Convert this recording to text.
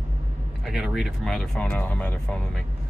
I got to read it from my other phone. I don't have my other phone with me.